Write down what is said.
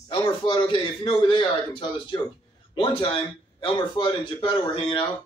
Elmer Fudd, okay, if you know who they are, I can tell this joke. One time, Elmer Fudd and Geppetto were hanging out.